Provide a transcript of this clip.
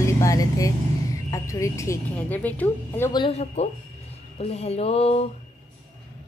नहीं पा रहे थे, अब थोड़ी ठीक है ना बेटू। हेलो बोलो सबको, बोलो हेलो।